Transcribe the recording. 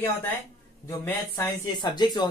क्या होता है, जो मैथ साइंस ये सब्जेक्ट।